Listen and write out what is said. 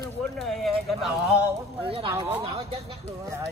Quýnh cái đồ. Cái đầu của nhỏ chết ngắt luôn.